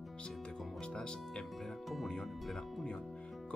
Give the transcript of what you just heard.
Siente cómo estás en plena comunión, en plena unión.